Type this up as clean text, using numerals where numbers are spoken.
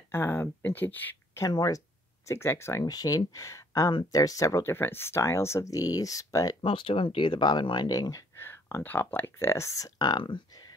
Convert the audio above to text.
Vintage Kenmore zigzag sewing machine. There's several different styles of these, but most of them do the bobbin winding on top like this.